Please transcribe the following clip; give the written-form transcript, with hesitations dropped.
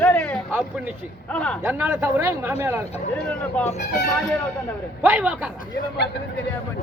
அப்படின்னுச்சு. என்னால தவிர எங்க மாமியாரால தவிர. மாமியார் தான். போய் உக்கார்றா. தெரியாம.